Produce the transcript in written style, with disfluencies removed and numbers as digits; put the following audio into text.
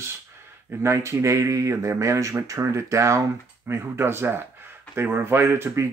In 1980, and their management turned it down. I mean, who does that? They were invited to be